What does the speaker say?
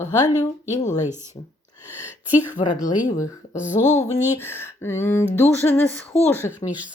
Галю і Лесю. Цих вродливих, зовні дуже не схожих між